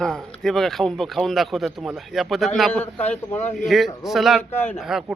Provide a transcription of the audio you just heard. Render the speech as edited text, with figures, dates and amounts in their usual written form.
हां, ते बघा, खाऊन खाऊन दाखवतात तुम्हाला. या पद्धतीनं आपण काय तुम्हाला हे सलाड काय नाही. हा.